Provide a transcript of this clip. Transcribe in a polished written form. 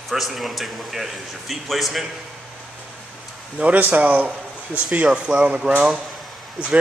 First thing you want to take a look at is your feet placement. Notice how his feet are flat on the ground. It's very